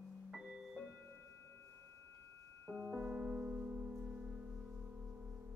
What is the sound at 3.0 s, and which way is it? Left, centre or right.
Music, centre.